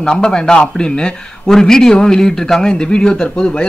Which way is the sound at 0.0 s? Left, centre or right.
Centre.